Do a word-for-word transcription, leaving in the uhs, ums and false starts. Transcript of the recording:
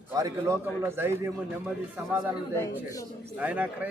వారికి లోకంలో ధైర్యము, నెమ్మది, సమాధానం దయచేయండి నాయన. క్రై.